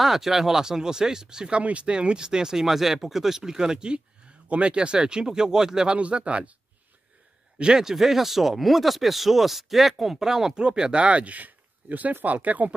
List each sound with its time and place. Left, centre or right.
0.0 s speech: centre
1.6 s speech: right; by 5.9 s centre
5.9 s speech: right
7.5 s a man's voice: right
7.8 s speech: centre
10.1 s speech: centre
10.6 s speech: right